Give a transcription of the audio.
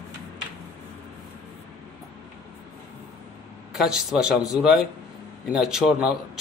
Качествашам зурай. Ина чор.